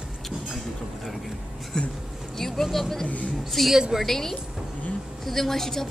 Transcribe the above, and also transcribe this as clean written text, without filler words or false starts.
I broke up with her again. You broke up with her? So you guys were dating? Mm-hmm. So then why she tell